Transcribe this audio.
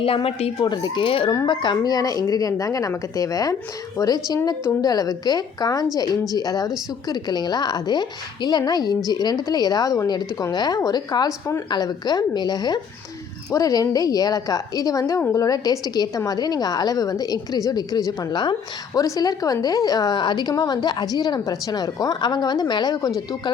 இல்லாமல் டீ போடுறதுக்கு ரொம்ப கம்மியான இன்க்ரீடியன்ட் தாங்க நமக்கு தேவை. ஒரு சின்ன துண்டு அளவுக்கு காஞ்ச இஞ்சி, அதாவது சுக்கு இருக்கு இல்லைங்களா, அது இல்லைன்னா இஞ்சி, ரெண்டுத்தில் ஏதாவது ஒன்று எடுத்துக்கோங்க. ஒரு 1/4 ஸ்பூன் அளவுக்கு மிளகு, ஒரு 2 ஏலக்காய். இது வந்து உங்களோட டேஸ்ட்டுக்கு ஏற்ற மாதிரி நீங்கள் அளவு வந்து இன்க்ரீஸோ டிக்ரீஸோ பண்ணலாம். ஒரு சிலருக்கு வந்து அதிகமாக வந்து அஜீரணம் பிரச்சனை இருக்கும். அவங்க வந்து மிளகு கொஞ்சம் தூக்கலாக.